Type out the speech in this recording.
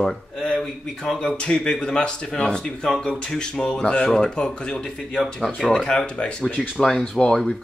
We can't go too big with the Mastiff, and obviously we can't go too small with the Pug, because it'll defeat the object of getting the character, basically. Which explains why we've